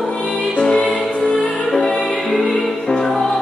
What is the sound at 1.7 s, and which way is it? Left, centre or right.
Music, centre.